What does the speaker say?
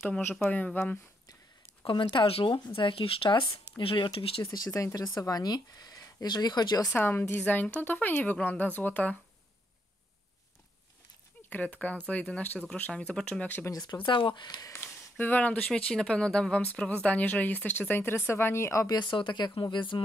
To może powiem Wam w komentarzu za jakiś czas, jeżeli oczywiście jesteście zainteresowani. Jeżeli chodzi o sam design, to fajnie wygląda. Złota kredka za 11 z groszami. Zobaczymy, jak się będzie sprawdzało. Wywalam do śmieci, na pewno dam Wam sprawozdanie, jeżeli jesteście zainteresowani. Obie są, tak jak mówię, z